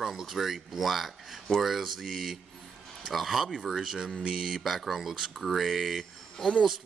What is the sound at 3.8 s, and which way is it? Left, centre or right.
Speech, centre.